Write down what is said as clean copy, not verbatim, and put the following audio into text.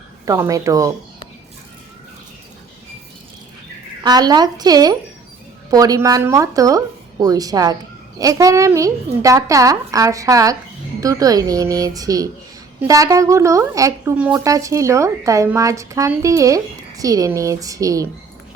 Tomato. আর লাগছে পরিমাণ মতো পুঁই শাক। এখানে আমি ডাঁটা আর শাক দুটোই নিয়ে নিয়েছি। ডাঁটাগুলো একটু মোটা ছিল, তাই মাঝখান দিয়ে চিড়ে নিয়েছি।